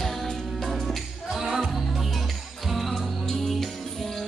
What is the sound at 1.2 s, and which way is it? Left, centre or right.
Music, centre.